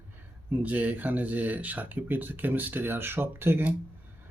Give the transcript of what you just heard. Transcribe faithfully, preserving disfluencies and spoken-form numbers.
যে এখানে যে সাকিবের কেমিস্ট্রি, আর সব থেকে।